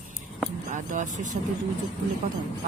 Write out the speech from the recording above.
আর 10-এর সাথে 2 যোগ করলে কত হয়?